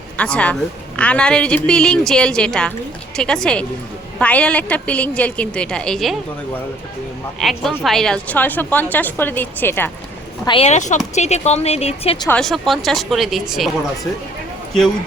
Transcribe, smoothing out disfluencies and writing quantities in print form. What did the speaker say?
আচ্ছা, আনারের যে peeling jail যেটা, ঠিক আছে, ভাইরাল একটা পিলিং জেল কিন্তু এটা, এই যে একদম ভাইরাল, 650 করে দিচ্ছে এটা। ভাইয়ারা সবচেয়ে কমে দিচ্ছে, 650 করে দিচ্ছে। আছে কেউ।